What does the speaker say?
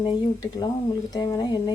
நெய் விட்டுக்கலாம். உங்களுக்கு தேவையான எண்ணெய்.